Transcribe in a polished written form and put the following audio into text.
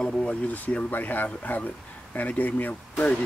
I usually see everybody have it, and it gave me a very